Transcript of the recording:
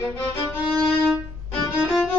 (no speech)